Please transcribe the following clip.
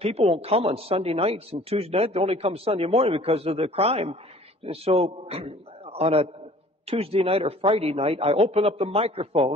People won't come on Sunday nights and Tuesday night. They only come Sunday morning because of the crime. And so on a Tuesday night or Friday night, I open up the microphone.